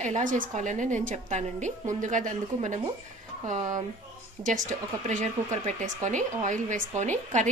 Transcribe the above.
ఎలా చేసుకోవాలని నేను చెప్తానండి. ముందుగా అందుకు మనము జస్ట్ ఒక ప్రెషర్ కుక్కర్ పెట్టేసుకొని ఆయిల్ వేసుకొని కర్రీ.